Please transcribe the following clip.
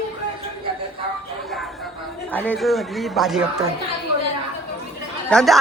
आणि इथं सगळी भाजी कापतात.